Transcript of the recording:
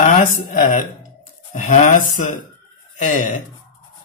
Has a.